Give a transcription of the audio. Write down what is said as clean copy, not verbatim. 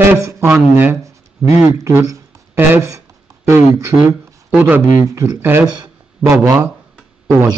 F anne büyüktür F öykü, o da büyüktür F baba olacak.